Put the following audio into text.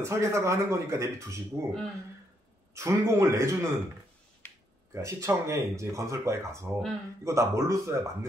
설계사가 하는 거니까 내비두시고 준공을 내주는 그러니까 시청에 이제 건설과에 가서 이거 나 뭘로 써야 맞는.